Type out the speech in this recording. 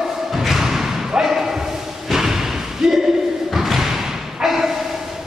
3, 4, 1.